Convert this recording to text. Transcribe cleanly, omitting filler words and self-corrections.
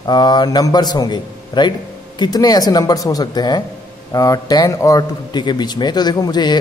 Numbers होंगे, right. कितने ऐसे नंबर्स हो सकते हैं 10 और 250 के बीच में। तो देखो मुझे